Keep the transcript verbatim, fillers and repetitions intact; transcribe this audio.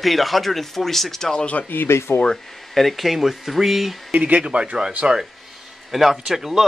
Paid a hundred forty-six dollars on eBay for, and it came with three eighty gigabyte drives, sorry. And now if you take a look,